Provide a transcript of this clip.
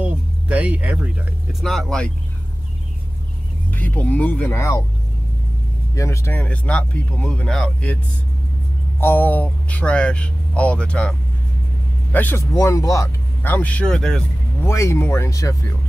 Day, every day. It's not like people moving out. You understand? It's not people moving out. It's all trash all the time. That's just one block. I'm sure there's way more in Sheffield.